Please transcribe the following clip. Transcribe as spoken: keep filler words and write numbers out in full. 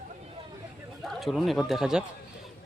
চলুন এবার দেখা যাক।